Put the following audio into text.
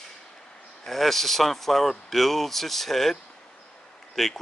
As the sunflower builds its head, they